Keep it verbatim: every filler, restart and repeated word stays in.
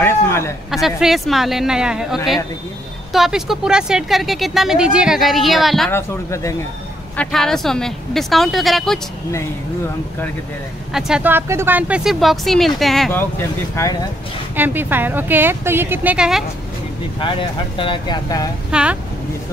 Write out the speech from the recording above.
Fresh माल है। अच्छा, fresh माल है, नया है। ओके, तो आप इसको पूरा सेट करके कितना में दीजिएगा अगर ये वाला? अठारह सौ रुपये देंगे। अठारह सौ में। डिस्काउंट वगैरह कुछ नहीं, वो हम करके दे रहे हैं। अच्छा, तो आपके दुकान पर सिर्फ बॉक्स ही मिलते हैं? बॉक्स एम्पलीफायर है। Amplifier, okay. तो ये कितने का है? एम्पलीफायर है, हर तरह के आता है। हाँ।